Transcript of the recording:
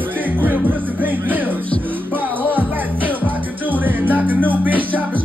Big grill, pussy, pink lips. Buy hard like flip, I can do that. Knock a new bitch chopping.